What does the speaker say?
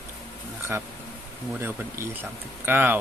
นะครับ โมเดลเป็น E 39